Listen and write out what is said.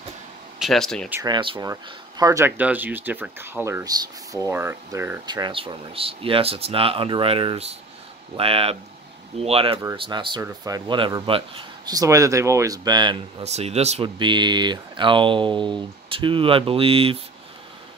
Testing a transformer. Powerjack does use different colors for their transformers. Yes, it's not Underwriters Lab, whatever. It's not certified, whatever. But it's just the way that they've always been. Let's see. This would be L2, I believe.